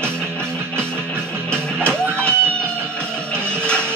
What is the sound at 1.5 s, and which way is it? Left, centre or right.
Music, centre.